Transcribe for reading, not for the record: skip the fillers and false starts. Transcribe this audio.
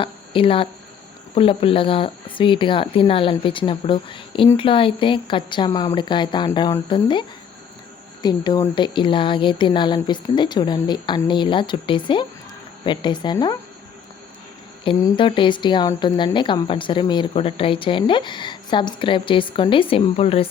ఇలా పుల్ల పుల్లగా స్వీట్గా తినాలనిపించినప్పుడు ఇంట్లో అయితే కచ్చా మామిడికాయ తాండ్రా ఉంటుంది. తింటూ ఉంటే ఇలాగే తినాలనిపిస్తుంది. చూడండి, అన్నీ ఇలా చుట్టేసి పెట్టేశాను. ఎంతో టేస్టీగా ఉంటుందండి. కంపల్సరీ మీరు కూడా ట్రై చేయండి. సబ్స్క్రైబ్ చేసుకోండి. సింపుల్.